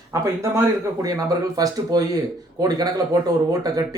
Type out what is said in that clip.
அப்போ இந்த மாதிரி இருக்கக்கூடிய நபர்கள் ஃபஸ்ட்டு போய் கோடிக்கணக்கில் போட்டு ஒரு ஓட்டை கட்டி.